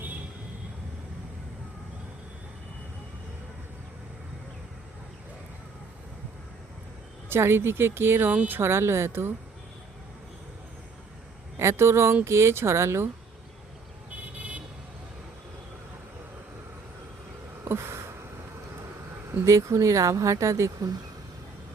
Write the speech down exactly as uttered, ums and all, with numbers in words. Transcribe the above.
চারিদিকে কে রং ছড়ালো, এত এত রং কে ছড়ালো? উফ, দেখুন এর আভাটা দেখুন।